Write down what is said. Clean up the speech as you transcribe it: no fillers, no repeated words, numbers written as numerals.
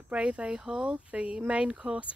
Brathay Hall, the main course